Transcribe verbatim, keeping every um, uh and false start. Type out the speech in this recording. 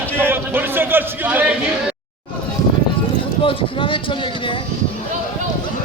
Polise karşı geliyor. Futbolcu klarnet çalıyor yine.